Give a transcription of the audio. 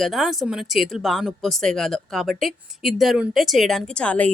కదా, సో మనకు చేతులు బాగా నొప్పి వస్తాయి కదా, కాబట్టి ఇద్దరు ఉంటే చేయడానికి చాలా.